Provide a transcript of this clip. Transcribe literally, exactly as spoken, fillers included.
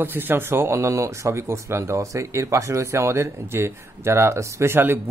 System সহ অন্যান্য সবই কোর্স প্ল্যান দেওয়া আছে। এর পাশে রয়েছে আমাদের যে যারা স্পেশালি।